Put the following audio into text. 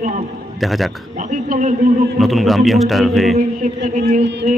দেখা যাক নতুন গ্রাম ইয়ংস্টার হয়ে।